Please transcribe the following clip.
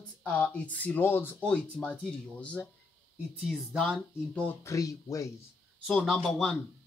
Its loads or its materials, it is done into three ways. So number one,